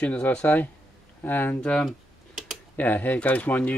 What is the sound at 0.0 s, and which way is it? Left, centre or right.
Speech, left.